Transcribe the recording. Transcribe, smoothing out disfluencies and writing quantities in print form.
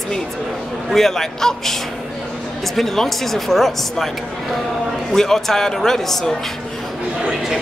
Smith, we are like, ouch, it's been a long season for us. Like, we're all tired already, so.